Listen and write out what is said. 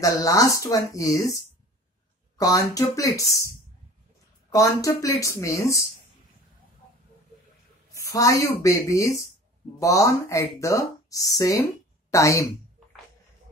The last one is quintuplets. Quintuplets means 5 babies born at the same time.